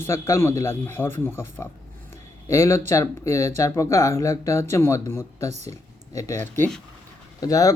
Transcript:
মুসাক্কাল, মদ্দে লাজিম হরফে মুখাফফাফ। এই হলো চার প্রকার। আর হলো একটা হচ্ছে মদ মুত্তাসিল, এটাই আর কি। তো যাই হোক।